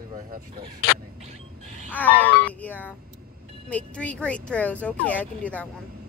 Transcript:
I hatched that shiny. Yeah. Make 3 great throws. Okay, I can do that one.